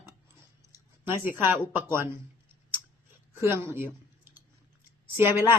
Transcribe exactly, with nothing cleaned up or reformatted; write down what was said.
ไหนสิค่าอุปกรณ์ เครื่องอีก เสียเวลา